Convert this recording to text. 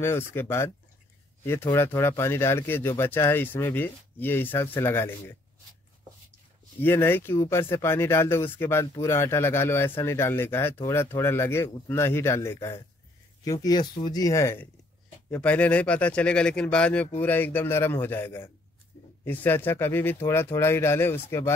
में। उसके बाद ये थोड़ा थोड़ा पानी डाल के जो बचा है इसमें भी ये हिसाब से लगा लेंगे। ये नहीं कि ऊपर से पानी डाल दो उसके बाद पूरा आटा लगा लो, ऐसा नहीं डालने का है। थोड़ा थोड़ा लगे उतना ही डालने का है, क्योंकि ये सूजी है, ये पहले नहीं पता चलेगा लेकिन बाद में पूरा एकदम नरम हो जाएगा। इससे अच्छा कभी भी थोड़ा थोड़ा ही डालें। उसके बाद।